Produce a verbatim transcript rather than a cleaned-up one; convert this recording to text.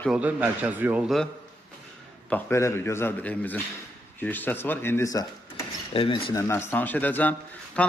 Yoldur, mərkəzi yoldur. Bax, belə bir gözəl bir evimizin giriş hissəsi var. İndi isə evin içinə mən sizi tanış edəcəm.